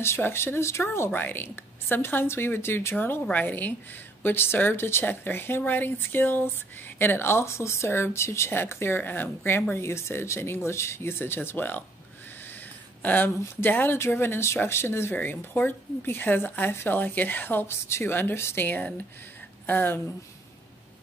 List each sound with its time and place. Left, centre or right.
0.0 s speech: left
3.3 s speech: left
13.0 s speech: left
15.1 s speech: left
18.6 s speech: left